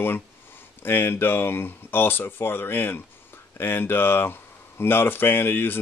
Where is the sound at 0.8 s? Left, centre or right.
Left.